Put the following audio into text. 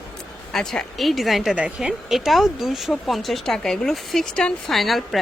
আচ্ছা, এই ডিজাইনটা দেখেন, এটাও 250 টাকা। এগুলো fixed and final price.